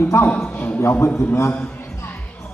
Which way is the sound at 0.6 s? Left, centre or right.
Left.